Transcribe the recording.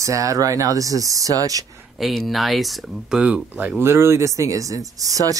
Sad right now. This is such a nice boot. Like literally this thing is in such